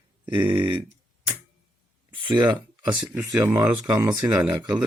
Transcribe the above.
Asitli suya maruz kalmasıyla alakalıdır.